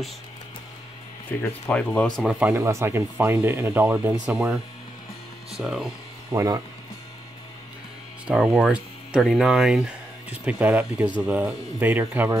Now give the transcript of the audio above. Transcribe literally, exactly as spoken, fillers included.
Figure it's probably the lowest I'm gonna find it unless I can find it in a dollar bin somewhere. So why not? Star Wars thirty-nine. Just picked that up because of the Vader cover.